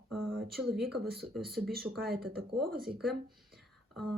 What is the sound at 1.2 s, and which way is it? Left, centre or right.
Speech, centre.